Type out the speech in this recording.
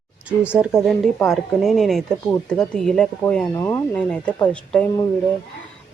చూసారు కదండి పార్క్ని, నేనైతే పూర్తిగా తీయలేకపోయాను. నేనైతే first time video.